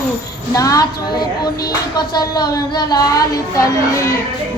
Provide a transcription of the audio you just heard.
నా చూపు నీ కొసలో లాలి తల్లి.